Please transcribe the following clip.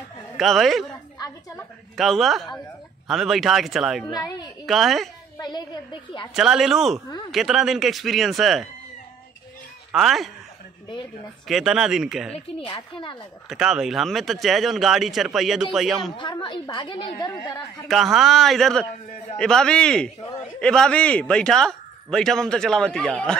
का भाई? आगे चला। का हुआ? हमें बैठा के चला एक बार। नहीं। का है? पहले के देखिए। चला ले लू। कितना दिन का एक्सपीरियंस है? आए? 1.5 दिन। कितना दिन के है? लेकिन याद है ना लगा। तो का भाई, हमें तो चाहे जो गाड़ी चरपैया दुपहिया। फार्मा ई भागे ले इधर उधर। कहाँ इधर? ए भाभी, ए भाभी, बैठा बैठा, हम तो चलावतिया।